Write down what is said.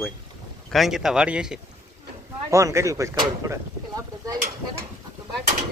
હોય કારણ કે ત્યાં વાડી હશે. ફોન કર્યું પછી ખબર પડે. આપણે.